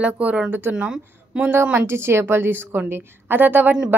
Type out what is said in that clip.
కూర వండుతున్నాం. ముందుగా మంచి చేపలు తీసుకోండి. ఆ తర్వాత వాటిని.